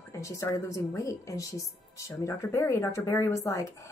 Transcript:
And she started losing weight, and she showed me Dr. Berry, and Dr. Berry was like,